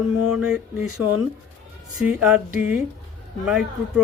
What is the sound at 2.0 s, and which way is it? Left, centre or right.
Speech, centre.